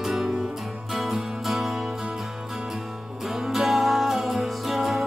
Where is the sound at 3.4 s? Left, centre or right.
Centre.